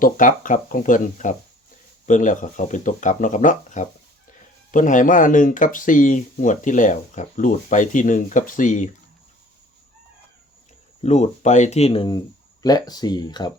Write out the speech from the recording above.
ตกกลับครับของเพิ่นครับ เบิ่งแล้วครับเขาเป็นตกกลับเนาะครับเนาะครับ เพิ่นให้มา1กับ4งวดที่แล้วครับลูดไปที่1กับ4ลูดไปที่1และ4ครับ